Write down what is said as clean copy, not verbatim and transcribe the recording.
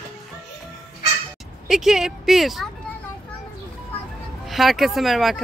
2, 1. Herkese merhaba.